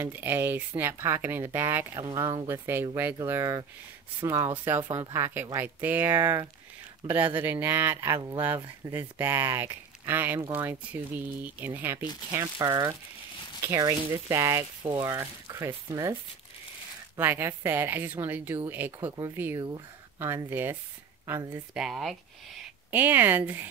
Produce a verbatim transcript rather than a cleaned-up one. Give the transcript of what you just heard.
A snap pocket in the back, along with a regular small cell phone pocket right there. But other than that, I love this bag. I am going to be in Happy Camper carrying this bag for Christmas. Like I said, I just want to do a quick review on this, on this bag. And